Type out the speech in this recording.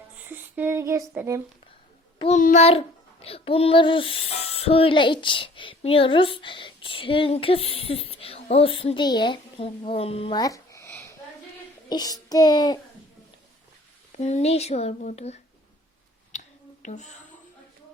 Süsleri göstereyim. Bunları suyla içmiyoruz. Çünkü süs olsun diye bunlar. İşte ne iş var burada? Dur.